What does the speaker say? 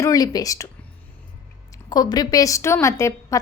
ಈರುಳ್ಳಿ ಪೇಸ್ಟು, ಕೊಬ್ಬರಿ ಪೇಸ್ಟು ಮತ್ತು.